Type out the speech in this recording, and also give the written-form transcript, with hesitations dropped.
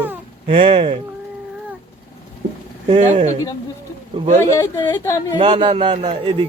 হ্যাঁ হ্যাঁ, বলো। এই তো আমি। না না না না, এদিকে।